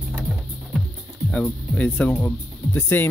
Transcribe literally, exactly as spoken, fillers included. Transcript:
I will, it's the same.